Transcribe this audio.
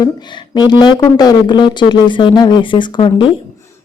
మీరు లేకుంటే regular chillies అయినా వేసేసుకోండి.